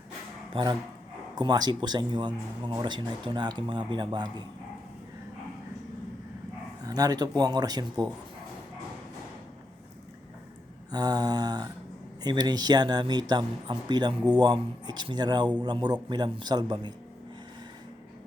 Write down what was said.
Para kumasi po sa inyo ang mga orasyon na ito na aking mga binabahagi. Narito po ang orasyon po. Emerenciana Mitam Ampilam Guam Exminaraw Lamurok Milam Salvame.